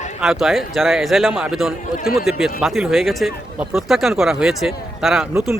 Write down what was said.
আওতায় যারা অ্যাসাইলাম আবেদন ইতিমধ্যে বাতিল হয়ে গেছে বা প্রত্যাখ্যান করা হয়েছে, তারা নতুন।